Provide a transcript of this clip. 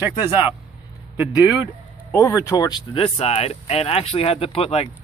Check this out. The dude over torched this side and actually had to put like